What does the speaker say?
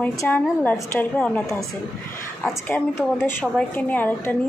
My channel lifestyle by Arna Tahsin. আজকে আমি তোমাদের সবাইকে নিয়ে আরেকটা নিউ